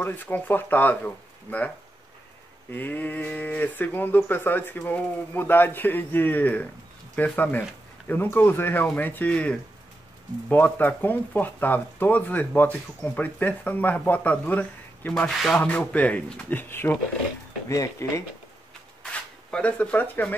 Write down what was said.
Desconfortável, né? E segundo o pessoal diz que vão mudar de pensamento. Eu nunca usei realmente bota confortável. Todas as botas que eu comprei pensando mais bota dura que machucava meu pé. Deixa eu vir aqui. Parece praticamente.